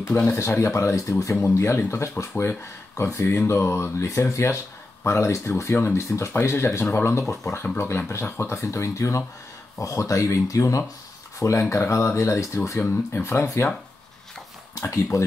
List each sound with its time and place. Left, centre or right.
0.1 s speech: left
0.4 s speech: left
1.4 s speech: left
12.8 s speech: left
14.8 s speech: left